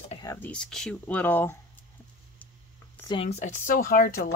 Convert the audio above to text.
I have these cute little things. It's so hard to